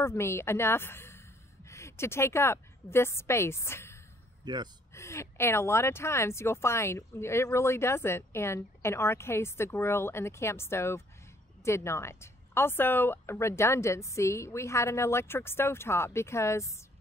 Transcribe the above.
Me enough to take up this space? Yes. And a lot of times you'll find it really doesn't. And in our case, the grill and the CampStove did not. Also, redundancy, we had an electric stovetop because